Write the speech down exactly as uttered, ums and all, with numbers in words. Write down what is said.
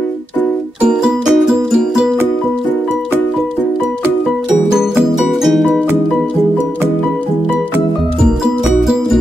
(no speech)